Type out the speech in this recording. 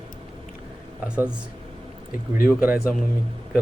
असाच एक व्हिडिओ करायचा म्हणून मी.